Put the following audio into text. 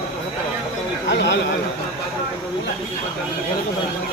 17, 57, 5, 15, 20, 25, 30, 40.